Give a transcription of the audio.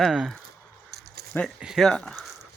नाही ह्या.